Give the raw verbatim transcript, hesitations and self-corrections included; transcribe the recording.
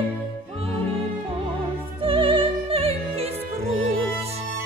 Ale Polsce męki Scrooge.